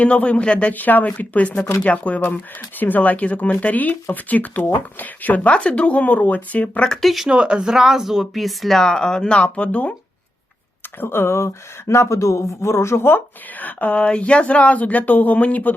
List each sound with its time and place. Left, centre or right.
0.0 s speech: left
4.6 s speech: left
5.0 s speech: left
5.5 s speech: centre
6.8 s speech: centre
7.3 s speech: centre; by 9.9 s left
11.0 s speech: left
13.6 s speech: left